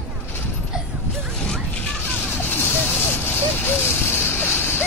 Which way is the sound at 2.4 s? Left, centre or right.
Left.